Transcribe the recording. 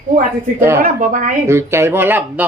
ปู่อาจจะถืกใจหมอลำบ่มาให้ ถืกใจหมอลำเนาะ